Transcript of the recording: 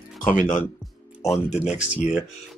coming on the next year.